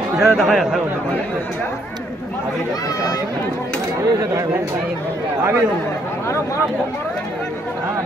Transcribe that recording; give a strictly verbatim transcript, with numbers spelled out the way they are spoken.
দেখা।